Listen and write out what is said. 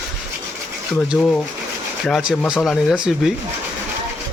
તમે જુઓ કે આ છે મસાલાની રેસીપી.